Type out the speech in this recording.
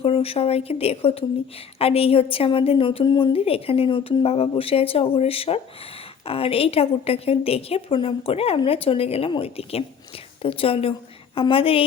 করো, সবাইকে দেখো তুমি। আর এই হচ্ছে আমাদের নতুন মন্দির, এখানে নতুন বাবা বসে আছে অঘোরেশ্বর। আর এই ঠাকুরটাকে দেখে প্রণাম করে আমরা চলে গেলাম ওইদিকে। তো চলো আমাদের।